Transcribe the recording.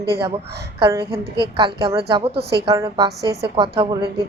যাব, কারণ এখান থেকে কালকে আমরা যাব, তো সেই কারণে বাসে এসে কথা বলে।